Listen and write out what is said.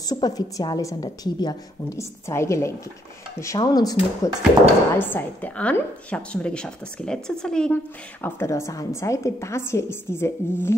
Superficialis an der Tibia und ist zweigelenkig. Wir schauen uns nur kurz die Dorsalseite an. Ich habe es schon wieder geschafft, das Skelett zu zerlegen. Auf der dorsalen Seite, das hier ist diese